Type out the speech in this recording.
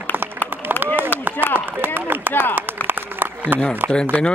Bien luchado, bien luchado. Señor, 39.